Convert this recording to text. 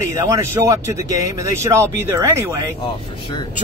That want to show up to the game, and they should all be there anyway. Oh, for sure.